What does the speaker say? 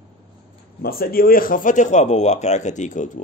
مەقسەدی ئەوەیە خەفەتێ خوا بۆ واقعەکە تێی کەوتووە.